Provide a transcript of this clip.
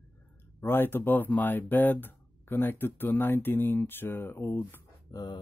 right above my bed, connected to a 19-inch old